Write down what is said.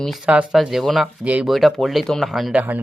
মিথ্যা আশ্বাস দেবো না যে এই বইটা পড়লেই তোমরা 100-এ 100।